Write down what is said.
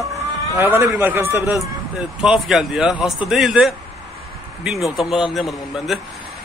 Hayvan ne bileyim arkadaşlar biraz tuhaf geldi ya. Hasta değil de bilmiyorum, tam olarak anlayamadım onu ben de.